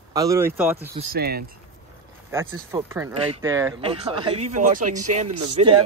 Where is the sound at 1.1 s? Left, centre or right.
Right.